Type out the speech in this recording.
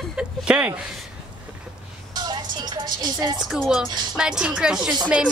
Okay. Is in school. My teen crush just made